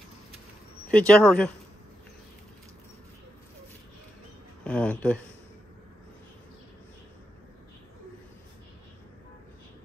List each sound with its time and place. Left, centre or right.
0.8 s speech: centre
4.6 s speech: centre